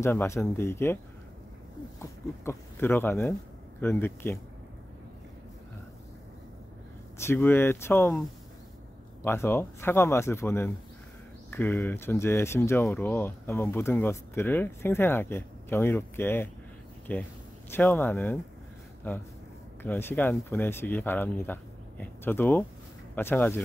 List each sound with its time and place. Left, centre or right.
0.0 s speech: centre
2.0 s speech: centre
7.2 s speech: centre